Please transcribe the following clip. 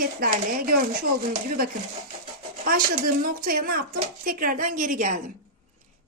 Hareketlerle görmüş olduğunuz gibi bakın. Başladığım noktaya ne yaptım? Tekrardan geri geldim.